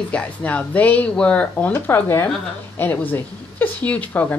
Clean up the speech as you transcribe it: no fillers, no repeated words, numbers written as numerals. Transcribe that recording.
Guys. Now, they were on the program, and it was a just huge program.